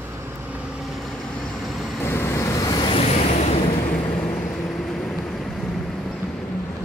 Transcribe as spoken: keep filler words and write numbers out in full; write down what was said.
(no speech)